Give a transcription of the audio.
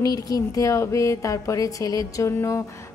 পনির কিনতে হবে, তারপরে ছেলের জন্য।